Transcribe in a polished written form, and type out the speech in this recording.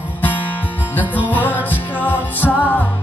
Let the words go tall.